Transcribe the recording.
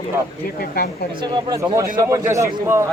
જે કંઈ કામ કર્યું. સમો જિલ્લા પંચાયત સીટમાં.